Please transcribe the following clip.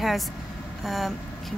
Has, can